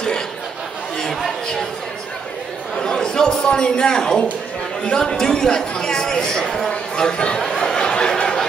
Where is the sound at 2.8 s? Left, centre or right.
Centre.